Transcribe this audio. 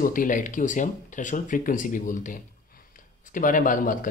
होती है लाइट की, उसे हम थ्रेशोल्ड फ्रीक्वेंसी भी बोलते हैं। उसके बारे में बाद में बात करेंगे।